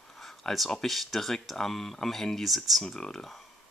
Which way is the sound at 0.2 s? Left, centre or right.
Centre.